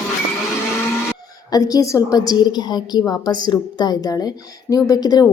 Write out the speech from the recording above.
ಅದಕ್ಕೆ ಸ್ವಲ್ಪ ಜೀರಿಗೆ ಹಾಕಿ ವಾಪಸ್ ರುಬ್ತಾ ಇದ್ದಾಳೆ. ನೀವು ಬೇಕಿದ್ರೆ.